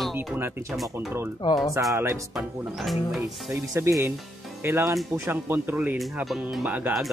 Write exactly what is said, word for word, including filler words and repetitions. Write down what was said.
Hindi po natin siya makontrol Oo. sa lifespan po ng ating mais. So ibig sabihin, kailangan po siyang kontrolin habang maaga-aga.